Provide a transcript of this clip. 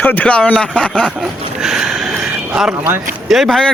করতে হবে না। আর এই ভাই।